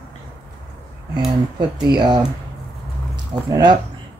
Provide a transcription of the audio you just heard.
And put the, open it up.